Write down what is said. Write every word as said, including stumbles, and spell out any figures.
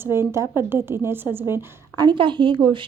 सजवेन, त्या पद्धतीने सजवेन आणि काही गोष्टी.